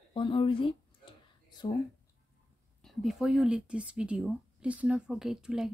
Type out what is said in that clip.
own origin. So before you leave this video, please do not forget to like